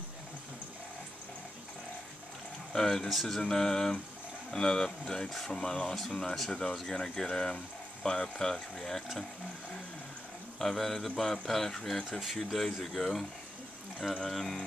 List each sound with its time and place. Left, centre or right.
2.7 s speech: centre
3.1 s speech: centre
3.3 s speech: centre
10.6 s speech: centre